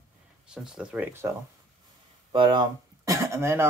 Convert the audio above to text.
since the 3XL. But and then